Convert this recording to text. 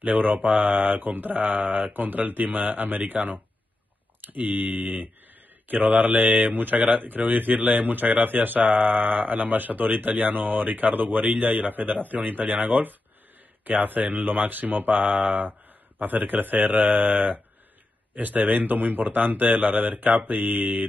La Europa contra el team americano. Y quiero decirle muchas gracias al embajador italiano Riccardo Guariglia y a la Federación Italiana Golf, que hacen lo máximo para hacer crecer este evento muy importante, la Ryder Cup y